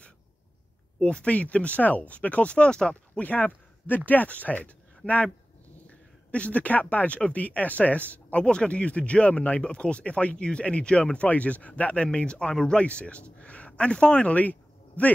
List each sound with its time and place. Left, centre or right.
1.0 s speech: left
3.2 s speech: left